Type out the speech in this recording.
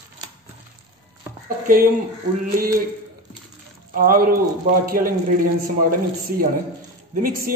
ചക്കയും ഉള്ളി ആ ഒരു ബാക്കിയുള്ള ഇൻഗ്രീഡിയൻസും അവിടെ മിക്സ് ചെയ്യാണ്. ഇത് മിക്സ്.